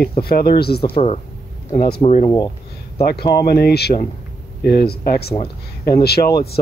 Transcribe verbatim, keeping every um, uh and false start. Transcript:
The feathers is the fur, and that's merino wool. That combination is excellent. And the shell itself.